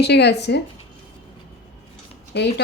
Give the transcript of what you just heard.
এসে গেছে। এইট।